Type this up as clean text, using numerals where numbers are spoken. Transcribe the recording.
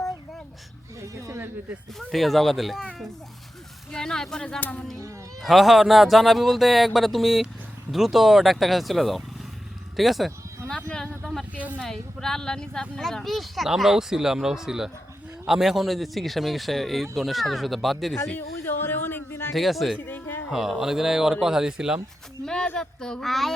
ঠিক আছে, যাও গা তাহলে। কি হয় না পরে জানামনি। হ্যাঁ হ্যাঁ, না জানাবি বলতে একবারে তুমি দ্রুত ডাক্তার কাছে চলে যাও, ঠিক আছে? আপনারা সাথে আমার কেউ নাই, উপরে আল্লাহ নিচে আপনারা। আমরাও ছিল, আমরাও ছিল। আমি এখন ওই যে চিকিৎসা মিকিৎসা এই ধরনের সাজা সুবিধা বাদ দিয়ে দিছি। ঠিক আছে, হ্যাঁ, অনেকদিন আগে ওর কথা দিছিলাম। মেয়ে তো।